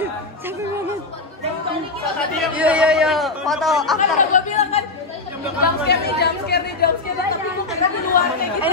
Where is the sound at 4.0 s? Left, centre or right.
Left.